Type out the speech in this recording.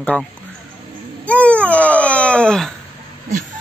Con.